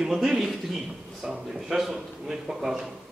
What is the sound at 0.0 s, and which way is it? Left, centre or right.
A man's voice, centre.